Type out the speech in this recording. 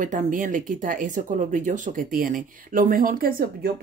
Pues también le quita ese color brilloso que tiene. Lo mejor que yo